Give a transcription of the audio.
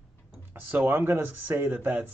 So I'm going to say that that's